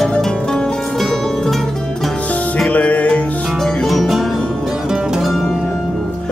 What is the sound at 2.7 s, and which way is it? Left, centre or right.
Music, left.